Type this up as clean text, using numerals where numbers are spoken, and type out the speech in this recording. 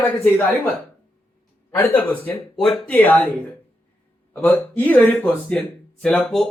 കണക്ക് ചെയ്താലും മതി. അടുത്ത ക്വസ്റ്റ്യൻ ഒറ്റയാൽ ഏത്? അപ്പൊ ഈ ഒരു ക്വസ്റ്റ്യൻ ചിലപ്പോ